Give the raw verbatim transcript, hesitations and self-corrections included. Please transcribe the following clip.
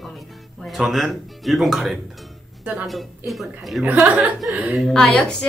겁니다. 뭐예요? 저는 일본 카레입니다. 나도 일본 카레. 일본 카레. 오. 아, 역시.